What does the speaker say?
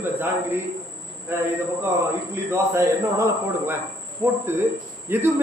ஜாங்கிரி, இந்த பக்கம் இட்லி, தோசை என்ன வேணாலும் போடுங்களேன். போட்டு எதுவுமே.